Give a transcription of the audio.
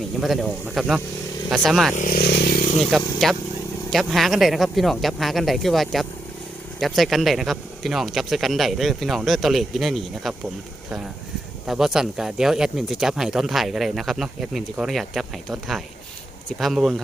นี่ยังไม่ทันได้ออกนะครับเนาะก็สามารถ นี่กับจับหากันได้นะครับ พี่น้องจับหากันได้คือว่าจับใส่กันได้นะครับ พี่น้องจับใส่กันได้เด้อพี่น้องเด้อตัวเลขอยู่ในนี้นะครับผม ถ้าบ่สั่นก็เดี๋ยวแอดมินจะจับให้ตอนถ่ายก็ได้นะครับเนาะแอดมินจะขออนุญาตจับให้ตอนถ่าย สิพามาเบิ่ง